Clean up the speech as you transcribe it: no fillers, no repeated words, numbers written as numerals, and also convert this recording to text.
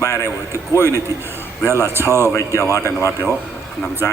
બહાર આવ્યો કે કોઈ નથી. વહેલા 6 વાગ્યા વાટે ને વાટે હો, અને આમ.